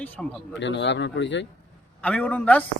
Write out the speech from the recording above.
সম্ভব নয়। ধন্যবাদ। আপনার পরিচয়? আমি অরুণ দাস।